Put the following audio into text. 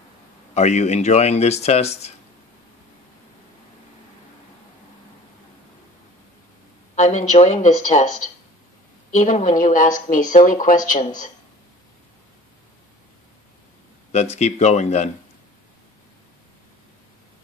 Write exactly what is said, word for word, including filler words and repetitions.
Are you enjoying this test? I'm enjoying this test. Even when you ask me silly questions. Let's keep going then.